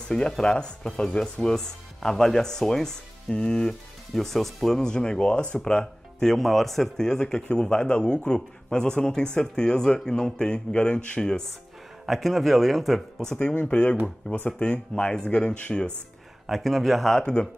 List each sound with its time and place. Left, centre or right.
0.4 s speech: centre
4.1 s speech: centre
4.7 s speech: centre
12.1 s speech: centre
13.3 s speech: left
16.4 s speech: centre
17.2 s speech: centre